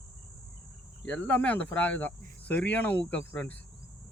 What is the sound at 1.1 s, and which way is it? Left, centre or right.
Speech, left.